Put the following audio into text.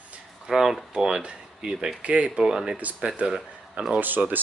Ground point even cable, and it is better. And also this.